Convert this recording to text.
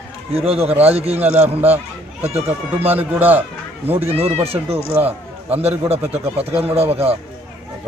ఈరోజు ఒక రాజకీయంగా లేకుండా ప్రతి ఒక్క కుటుంబానికి కూడా 100కి 100% కూడా అందరికీ కూడా ప్రతి ఒక్క పథకం కూడా ఒక.